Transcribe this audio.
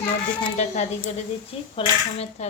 মধ্যখানটা খালি করে দিচ্ছি, খোলা সমেত।